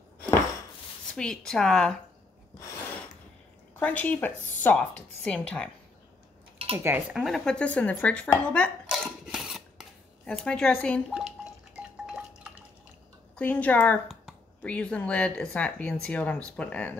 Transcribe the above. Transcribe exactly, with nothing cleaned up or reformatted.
Sweet, uh, crunchy, but soft at the same time. Okay guys, I'm gonna put this in the fridge for a little bit. That's my dressing. Clean jar, reusing lid. It's not being sealed. I'm just putting it in